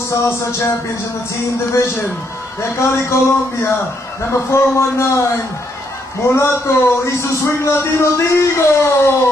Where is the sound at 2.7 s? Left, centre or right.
Left.